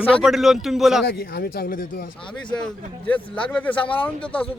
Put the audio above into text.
भीमराव पाटील लोण, तुम्ही बोला. सांगा की आम्ही चांगलं देतो असं. आम्ही जे लागलं ते सामान आणून देत असतो.